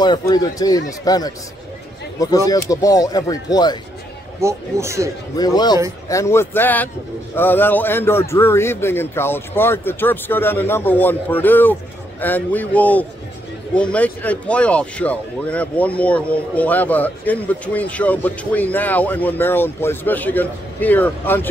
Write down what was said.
Player for either team is Penix, because he has the ball every play. We'll see. We will. And with that, that'll end our dreary evening in College Park. The Terps go down to number 1 Purdue, and we'll make a playoff show. We're going to have one more. We'll have a in-between show between now and when Maryland plays Michigan here on.